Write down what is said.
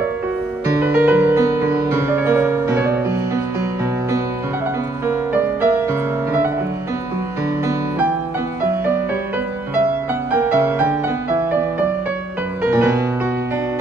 (no speech)